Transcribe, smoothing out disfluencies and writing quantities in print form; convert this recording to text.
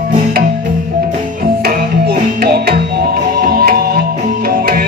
Saumpama kowe.